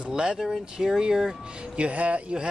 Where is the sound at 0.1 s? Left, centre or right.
Centre.